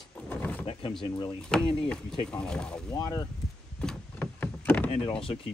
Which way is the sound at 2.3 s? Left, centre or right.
Centre.